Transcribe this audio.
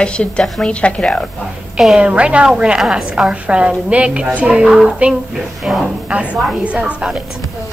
I should definitely check it out. And right now we're going to ask our friend Nick to think and ask what he says about it.